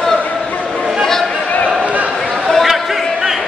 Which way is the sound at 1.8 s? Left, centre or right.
Right.